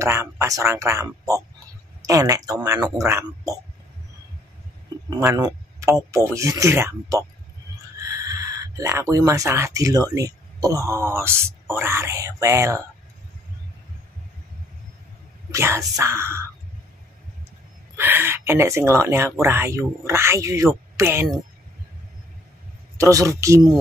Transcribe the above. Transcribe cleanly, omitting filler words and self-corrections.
Ngrampas, ora ngerampok. Enek to manuk ngerampok? Manuk opo wis dirampok? Lah, aku iki masalah dilokne los, ora rewel. Biasa. Enek sing ngelokne aku rayu, rayu yo ben. Terus rugimu.